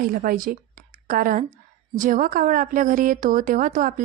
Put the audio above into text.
राहिला पाहिजे, कारण जेव्हा कावळा आपल्या घरी येतो तेव्हा तो आपल्या.